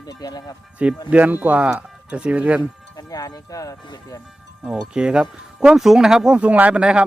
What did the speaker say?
11 เดือนแล้วครับ 10 เดือนกว่าจะ10 เดือน กันยานี้ก็11 เดือน โอเคครับ ความสูงนะครับ ความสูงหลายปานใดครับ